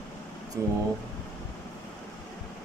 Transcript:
To.